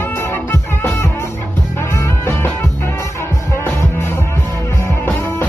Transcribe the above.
(no speech)